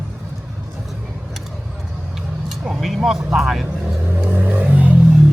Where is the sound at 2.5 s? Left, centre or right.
Centre.